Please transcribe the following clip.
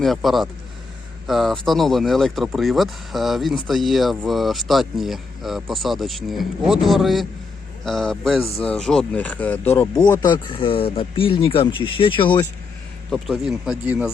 Апарат. Встановлений електропривод. Він стає в штатні посадочні отвори без жодних доработок, напільником чи ще чогось. Тобто він надійно.